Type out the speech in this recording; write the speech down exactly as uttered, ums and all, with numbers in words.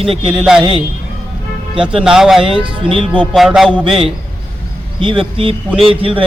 ने केलेलं आहे. त्याचं नाव आहे सुनील गोपाळराव उभे. ही व्यक्ती पुणे येथील.